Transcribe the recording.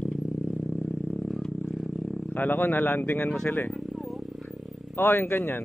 Kala ko nalandingan mo sila eh. Oo, yung ganyan.